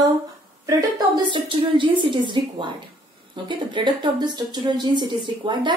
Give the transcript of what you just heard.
Product of the structural genes it is required. Okay, the product of the structural genes it is required. That